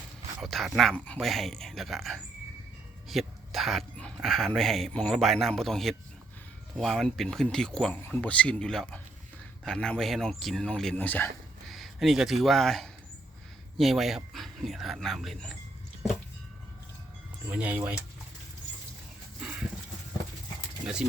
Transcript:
เอาถาดน้ำไว้ให้แล้วก็ เฮ็ดถาดอาหารไว้ให้หมองระบายน้ำบ่ต้องเฮ็ด เพราะว่ามันเป็นพื้นที่กว้างมันบ่ชื้นอยู่แล้ว ถาดน้ำไว้ให้น้องกินน้องเล่นจังซี่ อันนี้ก็ถือว่า ใหญ่ไวครับเนี่ยถาดน้ำเล่น ถือว่าใหญ่ไว เดี๋ยวสิ